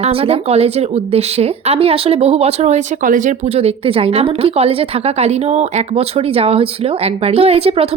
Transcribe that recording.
আমাদের কলেজের উদ্দেশ্যে। আমি আসলে বহু বছর হয়েছে কলেজের পুজো দেখতে যাই না, এমনকি কলেজে থাকাকালীনও এক বছরই যাওয়া হয়েছিল একবারই। তো এই যে প্রথম।